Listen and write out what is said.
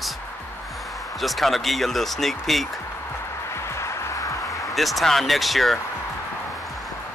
Just kind of give you a little sneak peek. This time next year,